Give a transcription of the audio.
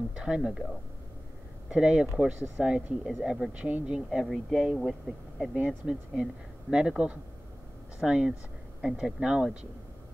Time ago. Today, of course, society is ever changing every day with the advancements in medical science and technology.